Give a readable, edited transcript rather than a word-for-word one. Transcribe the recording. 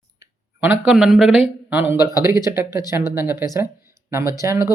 வணக்கம் நண்பர்களே, நான் உங்கள் agriculture tractor channel தாங்க பேசுகிறேன். நம்ம சேனலுக்கு.